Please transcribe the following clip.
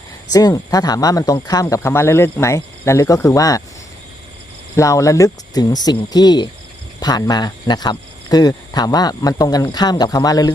ซึ่งถ้าถามว่ามันตรงข้ามกับคำว่าระลึกไหมระลึกก็คือว่า เราระลึกถึงสิ่งที่ ผ่านมานะครับ คือถามว่ามันตรงกันข้ามกับคำว่าระลึก